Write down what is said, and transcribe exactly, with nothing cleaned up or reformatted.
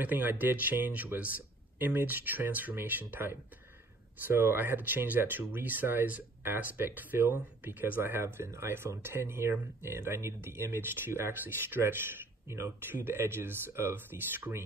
The thing I did change was image transformation type. So I had to change that to resize aspect fill because I have an iPhone ten here and I needed the image to actually stretch, you know, to the edges of the screen.